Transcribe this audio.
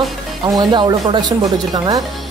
அவங்க வந்து அவ்வளோ ப்ரொடக்ஷன் போட்டு வச்சுருக்காங்க.